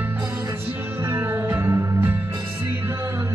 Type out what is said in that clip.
As you see the.